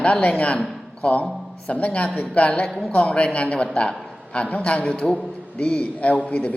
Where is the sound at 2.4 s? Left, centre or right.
Left.